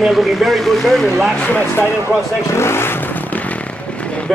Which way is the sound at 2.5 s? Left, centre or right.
Left.